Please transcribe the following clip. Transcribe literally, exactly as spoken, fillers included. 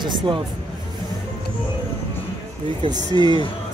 Slav. You can see.